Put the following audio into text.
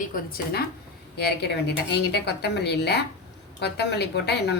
கொதிச்சதுன்னா இறக்கிட வேண்டியதான். என்கிட்ட கொத்தமல்லி இல்லை, கொத்தமல்லி போட்டால் இன்னும்.